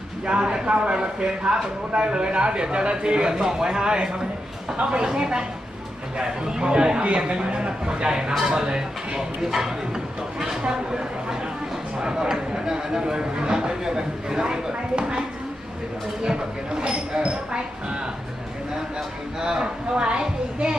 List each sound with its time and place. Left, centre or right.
0.3 s speech: right
8.3 s speech: centre; by 15.2 s right
16.2 s speech: centre